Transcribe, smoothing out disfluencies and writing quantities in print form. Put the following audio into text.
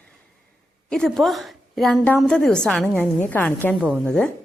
ഇതിപ്പോൾ രണ്ടാമത്തെ ദിവസമാണ് ഞാൻ ഇനി കാണിക്കാൻ പോകുന്നത്.